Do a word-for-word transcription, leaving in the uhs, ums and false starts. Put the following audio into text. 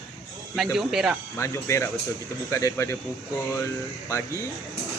Manjung Perak. Manjung Perak, betul. Kita buka daripada pukul pagi.